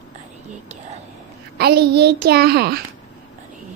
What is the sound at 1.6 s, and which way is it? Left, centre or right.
Speech, right.